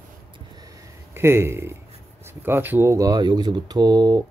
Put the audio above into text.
오케이. 됐습니까? 주어가 여기서부터.